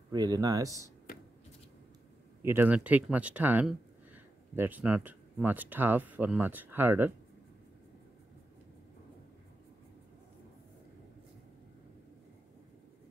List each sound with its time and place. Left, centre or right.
0.1 s speech: centre
2.4 s speech: centre